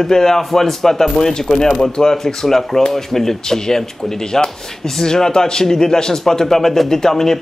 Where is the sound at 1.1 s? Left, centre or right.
Left.